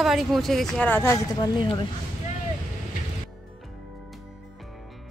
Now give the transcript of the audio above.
বাড়ি পৌঁছে গেছি, আর আধা যেতে পারলেই হবে।